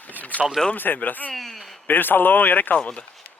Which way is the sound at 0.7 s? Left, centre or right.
Left.